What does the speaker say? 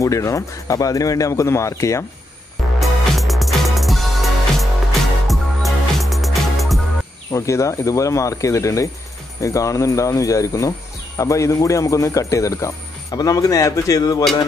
കൂടി ഇടണം. അപ്പോൾ അതിനുവേണ്ടി നമുക്കൊന്ന് മാർക്ക് ചെയ്യാം. ഓക്കെ, ഇതാ ഇതുപോലെ മാർക്ക് ചെയ്തിട്ടുണ്ട്, കാണുന്നുണ്ടാവുമെന്ന് വിചാരിക്കുന്നു. അപ്പോൾ ഇതും കൂടി നമുക്കൊന്ന് കട്ട് ചെയ്തെടുക്കാം. അപ്പോൾ നമുക്ക് നേരത്തെ ചെയ്തതുപോലെ തന്നെ.